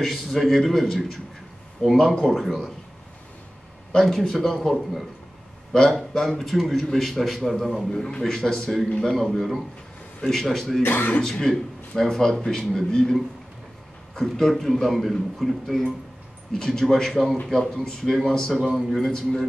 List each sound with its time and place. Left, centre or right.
0.0 s a man's voice: centre
3.9 s speech: centre
5.7 s a man's voice: centre
7.9 s a man's voice: centre
8.8 s a man's voice: left
9.1 s a man's voice: centre
10.8 s speech: left
11.1 s a man's voice: centre
18.5 s a man's voice: centre